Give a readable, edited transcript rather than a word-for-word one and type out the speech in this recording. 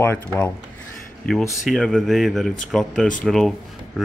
Quite well. You will see over there that it's got those little